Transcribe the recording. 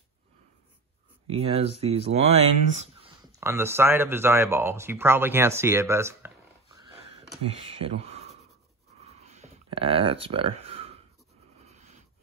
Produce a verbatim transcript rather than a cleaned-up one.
He has these lines on the side of his eyeballs. You probably can't see it, but it'll, that's better.